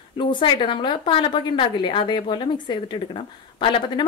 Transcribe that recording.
ലൂസായിട്ട് നമ്മൾ പാലപ്പൊക്കെ ഉണ്ടാക്കില്ലേ അതേപോലെ മിക്സ് ചെയ്തിട്ട് എടുക്കണം. പാലപ്പത്തിന്റെ.